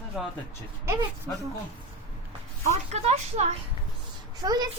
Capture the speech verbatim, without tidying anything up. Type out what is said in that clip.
Rahat edecek. Evet. Hadi kon. Arkadaşlar şöyle.